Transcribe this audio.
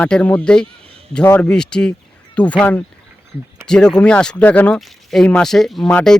মাঠের মধ্যেই ঝড় বৃষ্টি তুফান যেরকমই আসুক না কেন এই মাসে মাঠেই।